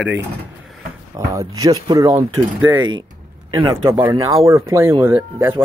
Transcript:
Just put it on today, and after about an hour of playing with it, that's what